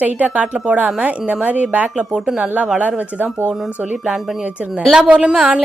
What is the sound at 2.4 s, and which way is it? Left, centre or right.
A woman's voice, right.